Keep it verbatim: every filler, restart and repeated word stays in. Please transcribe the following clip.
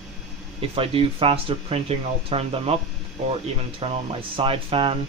If I do faster printing, I'll turn them up or even turn on my side fan.